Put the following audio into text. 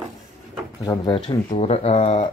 Zawn ve thin tur.